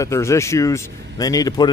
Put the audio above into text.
That there's issues, they need to put